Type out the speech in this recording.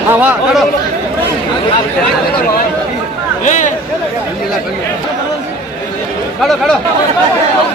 हाँ, वाह, खड़ो। खड़ो, खड़ो।